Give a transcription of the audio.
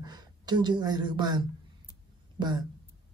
អញ្ចឹងយើងអាចរើសបានបាទ។